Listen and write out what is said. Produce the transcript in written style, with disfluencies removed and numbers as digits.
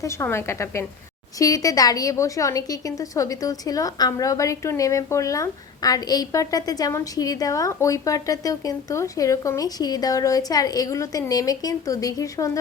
সময় কাটাবেন। সিঁড়িতে দাঁড়িয়ে বসে অনেকেই কিন্তু ছবি তুলছিল, আমরাও আবার একটু নেমে পড়লাম। আর এই পারটাতে যেমন সিঁড়ি দেওয়া, ওই পারটাতেও কিন্তু সেরকমই সিঁড়ি দেওয়া রয়েছে। আর এগুলোতে নেমে কিন্তু দিঘির সৌন্দর্য।